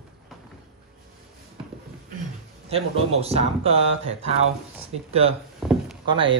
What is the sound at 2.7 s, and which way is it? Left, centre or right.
Speech, centre.